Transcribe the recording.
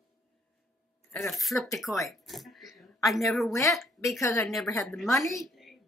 I got to flip the coin. I never went because I never had the money.